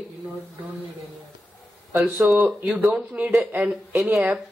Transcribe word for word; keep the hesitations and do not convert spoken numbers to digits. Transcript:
You not, don't need any app. Also, you don't need an any app.